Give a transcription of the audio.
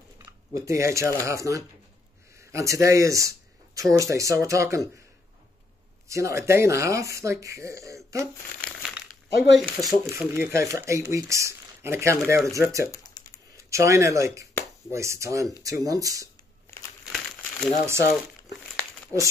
With DHL at 9:30. And today is Thursday, so we're talking, you know, a day and a half. Like that. I waited for something from the UK for 8 weeks and it came without a drip tip. China, like, waste of time, 2 months. You know, so us.